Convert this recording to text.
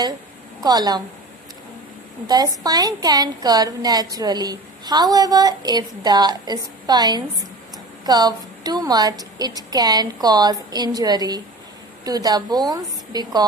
Column. The spine can curve naturally. However, if the spines curve too much, it can cause injury to the bones. Because